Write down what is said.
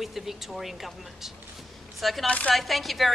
With the Victorian Government. So can I say thank you very